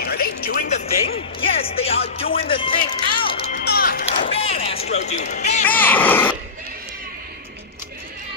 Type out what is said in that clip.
Are they doing the thing? Yes, they are doing the thing. Ow! Ah! Bad Astro Dude! Bad!